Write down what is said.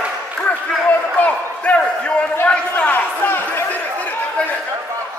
Chris, you on the ball. Derek, you on the right side.